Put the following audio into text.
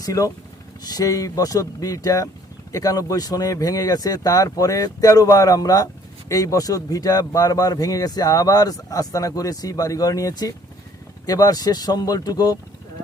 ছিল, সেই বসত ভিটা 91 সনে ভেঙে গেছে। তারপরে 13 বার আমরা এই বসত ভিটা বারবার ভেঙে গেছে, আবার আস্তানা করেছি, বাড়িঘর নিয়েছি। এবার শেষ সম্বলটুকু।